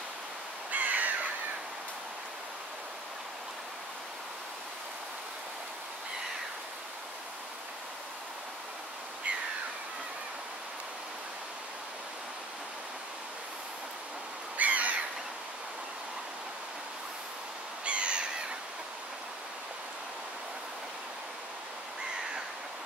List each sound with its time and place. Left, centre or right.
0.7 s crow: right
14.6 s bird: right
17.8 s owl: right